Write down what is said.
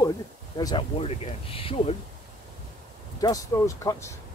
There's that word again, should dust those cuts.